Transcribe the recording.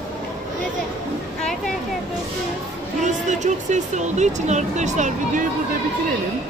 Neyse arkadaşlar, görüşürüz. Burası da çok sesli olduğu için arkadaşlar videoyu burada bitirelim.